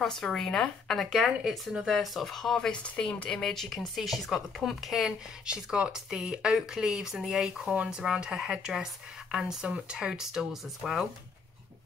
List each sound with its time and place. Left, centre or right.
0.0 s speech: centre
1.2 s speech: centre
2.8 s speech: centre
5.5 s speech: centre
7.6 s speech: right